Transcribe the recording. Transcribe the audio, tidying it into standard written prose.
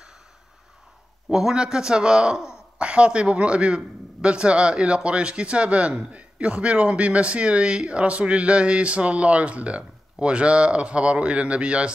وهنا كتب حاطب بن أبي بلتعة إلى قريش كتابا يخبرهم بمسير رسول الله صلى الله عليه وسلم، وجاء الخبر إلى النبي عليه.